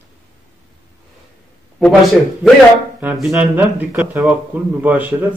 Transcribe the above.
Mübaşeret. Veya yani binenler dikkat, tevakkül, mübaşeret.